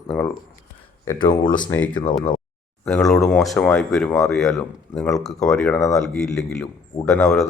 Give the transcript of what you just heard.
നിങ്ങൾ ഏറ്റവും കൂടുതൽ സ്നേഹിക്കുന്നവർ നിങ്ങളോട് മോശമായി പെരുമാറിയാലും നിങ്ങൾക്ക് പരിഗണന നൽകിയില്ലെങ്കിലും ഉടൻ അവരത്.